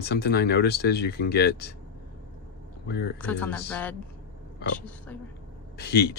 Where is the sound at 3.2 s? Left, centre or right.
Centre.